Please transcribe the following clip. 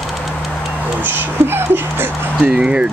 Oh shit. Dude, you can hear it.